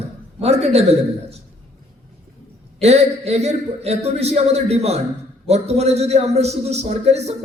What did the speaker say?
Market available আছে। এগের এত বেশি আমাদের ডিমান্ড, বর্তমানে যদি আমরা শুধু সরকারি।